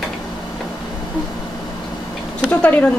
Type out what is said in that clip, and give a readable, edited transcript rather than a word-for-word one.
저쪽 다리는.